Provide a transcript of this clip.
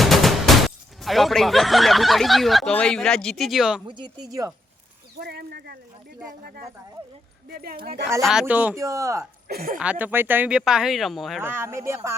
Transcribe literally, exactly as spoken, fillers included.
તો આપણે યુવરાજનું લેબુ પડી ગયું, તો હવે યુવરાજ જીતી ગયો. હું જીતી ગયો. અલ્યા, હું હા તો. જીત્યો. હા, તો પછી તમે બે પાહી રમો, હેડો. હા, અમે બે.